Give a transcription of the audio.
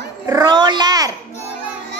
Roller.